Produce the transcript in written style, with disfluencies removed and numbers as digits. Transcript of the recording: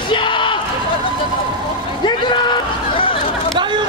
얘들아!